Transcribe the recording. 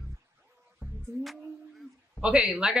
Okay, like